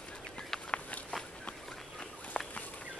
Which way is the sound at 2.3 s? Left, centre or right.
Centre.